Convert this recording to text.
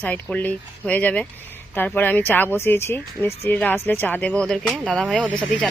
Side করলেই হয়ে যাবে। তারপরে আমি চা বসিয়েছি, মিস্ত্রিরা আসলে চা দেবো ওদেরকে, দাদা ভাই ওদের সাথেই চা।